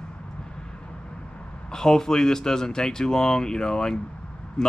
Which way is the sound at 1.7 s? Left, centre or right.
Centre.